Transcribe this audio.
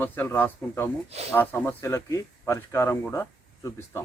సమస్యలు రాసుకుంటాము. ఆ సమస్యలకి పరిష్కారం కూడా చూపిస్తాం.